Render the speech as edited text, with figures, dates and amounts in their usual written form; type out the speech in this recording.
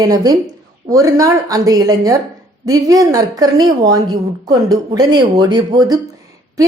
எனவே ஒரு நாள் அந்த இளைஞர் திவ்ய நற்கருணை வாங்கி உட்கொண்டு உடனே ஓடிய போது.